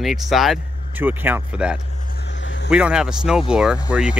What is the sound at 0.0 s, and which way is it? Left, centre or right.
Speech, centre.